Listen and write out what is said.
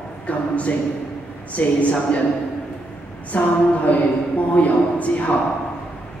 禁食40日，三退魔遊之後。